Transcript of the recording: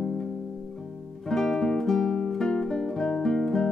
(no speech)